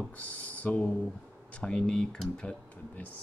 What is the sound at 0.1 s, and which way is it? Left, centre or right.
Speech, centre.